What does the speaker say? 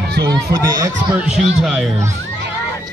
So for the expert shoe tiers.